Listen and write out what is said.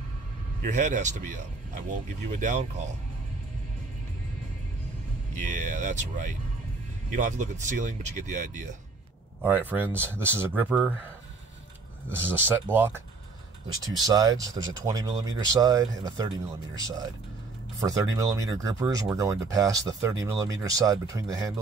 Your head has to be up. I won't give you a down call. Yeah, that's right. You don't have to look at the ceiling, but you get the idea. All right, friends, this is a gripper. This is a set block. There's two sides. There's a 20 millimeter side and a 30 millimeter side. For 30 millimeter grippers, we're going to pass the 30 millimeter side between the handles.